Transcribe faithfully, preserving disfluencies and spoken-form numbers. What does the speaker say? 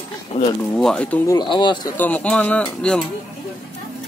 Udah dua, hitung dulu, awas atau mau kemana, diam.